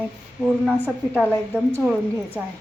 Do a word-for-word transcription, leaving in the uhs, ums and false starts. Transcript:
पूर्ण असं पिठाला एकदम चोळून घ्यायचं आहे.